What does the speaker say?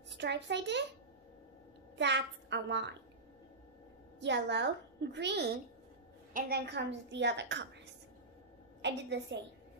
Stripes I did? That's a line. Yellow, green, and then comes the other colors. I did the same.